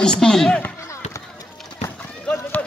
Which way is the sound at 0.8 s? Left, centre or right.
Left.